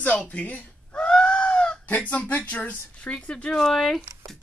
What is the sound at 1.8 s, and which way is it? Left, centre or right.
Speech, left.